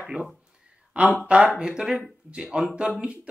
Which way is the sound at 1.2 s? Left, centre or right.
Right.